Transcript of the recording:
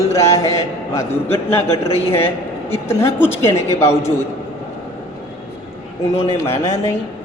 रहा है, वहाँ दुर्घटना घट रही है, इतना कुछ कहने के बावजूद उन्होंने माना नहीं।